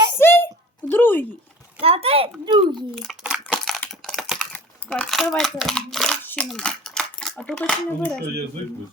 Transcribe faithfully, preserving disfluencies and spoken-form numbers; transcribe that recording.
Цей в другий. А те другий. Так, давайте розчинимо. А то хоч не Ну, що береш. Язик.